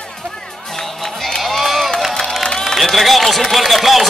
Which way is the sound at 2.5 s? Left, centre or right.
Centre.